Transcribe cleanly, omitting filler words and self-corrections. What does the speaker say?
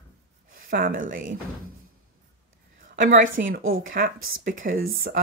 Family. I'm writing in all caps because